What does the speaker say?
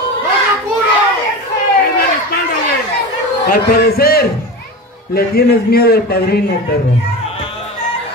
Al parecer, le tienes miedo al padrino, perro.